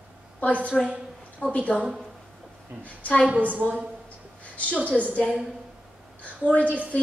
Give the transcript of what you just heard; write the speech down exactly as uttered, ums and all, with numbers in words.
By three, I'll be gone. Tables wiped, shutters down, already.